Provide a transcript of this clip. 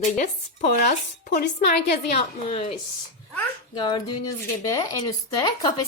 Poyraz polis merkezi yapmış. Gördüğünüz gibi en üstte kafes.